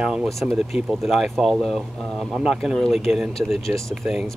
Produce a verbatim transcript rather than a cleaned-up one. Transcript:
With some of the people that I follow. Um, I'm not gonna really get into the gist of things.